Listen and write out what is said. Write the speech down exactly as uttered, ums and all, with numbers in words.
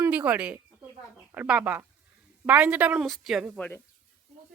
করে আর বাবা বারান্দাটা আবার মুছতে হবে পরে।